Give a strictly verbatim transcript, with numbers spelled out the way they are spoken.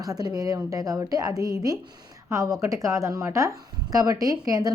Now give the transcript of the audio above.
అర్హతలు వేరే ఉంటాయి కాబట్టి అది ఇది ఒకటి కాదనమాట. కాబట్టి కేంద్రం.